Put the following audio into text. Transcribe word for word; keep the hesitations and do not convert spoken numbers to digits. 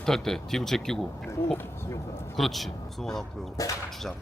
할 때 뒤로 제끼고. 어, 그렇지. 수원학교 주장.